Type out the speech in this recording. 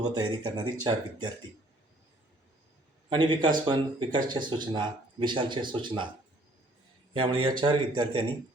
तयारी करणारी चार विद्यार्थी आणि विकास पण, विकासच्या सूचना, विशालच्या सूचना, यामुळे या चार विद्यार्थ्यांनी.